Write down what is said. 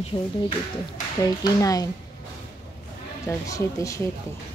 Shoulder dito. 39. Tag 7 7.